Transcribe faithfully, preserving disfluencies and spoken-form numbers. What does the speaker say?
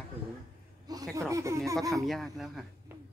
โอ้โห แค่กรอบตรงนี้ก็ทำยากแล้วค่ะ